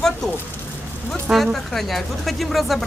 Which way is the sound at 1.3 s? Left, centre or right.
Centre.